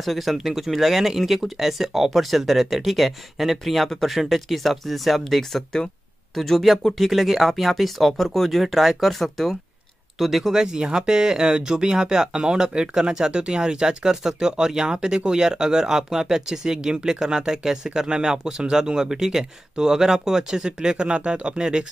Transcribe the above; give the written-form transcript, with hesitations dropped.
के समथिंग कुछ मिल जाएगा, यानी इनके कुछ ऐसे ऑफर चलते रहते हैं, ठीक है। यानी फिर यहाँ पे परसेंटेज के हिसाब से जैसे आप देख सकते हो। तो जो भी आपको ठीक लगे आप यहाँ पे इस ऑफर को जो है ट्राई कर सकते हो। तो देखो गाइस यहाँ पे जो भी यहाँ पे अमाउंट आप ऐड करना चाहते हो तो यहाँ रिचार्ज कर सकते हो। और यहाँ पे देखो यार अगर आपको यहाँ पे अच्छे से गेम प्ले करना आता है, कैसे करना है मैं आपको समझा दूंगा अभी, ठीक है। तो अगर आपको अच्छे से प्ले करना आता है तो अपने रिस्क।